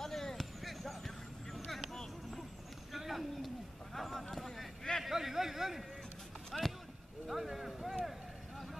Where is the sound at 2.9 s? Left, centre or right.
Centre.